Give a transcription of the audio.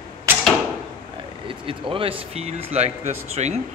It always feels like the string.